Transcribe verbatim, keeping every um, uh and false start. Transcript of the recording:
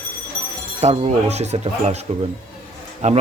তারপর অবশ্যই সেটটা ফ্লাশ করবেন। আমরা।